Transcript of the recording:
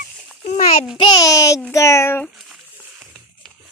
My big girl.